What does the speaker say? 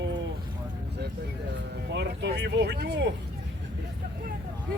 Вартові вогню!